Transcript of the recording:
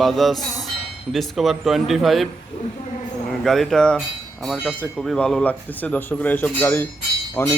Bajaj discover 25 গাড়িটা আমার কাছে খুবই ভালো লাগতেছে। দর্শকরা, এসব গাড়ি অনেক।